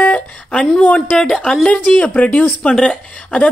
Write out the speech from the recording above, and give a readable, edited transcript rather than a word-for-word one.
Unwanted அலர்ஜியை produce பண்ணுற, அதாவது.